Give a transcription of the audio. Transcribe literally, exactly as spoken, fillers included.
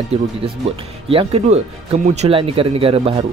Ganti rugi tersebut. Yang kedua, kemunculan negara-negara baharu.